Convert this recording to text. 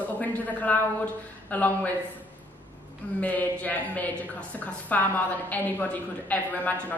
Up into the cloud, along with major, major costs. It costs far more than anybody could ever imagine.